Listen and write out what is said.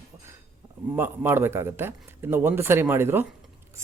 ಮಾಡಬೇಕಾಗತ್ತೆ. ಇನ್ನು ಒಂದು ಸರಿ ಮಾಡಿದರೂ.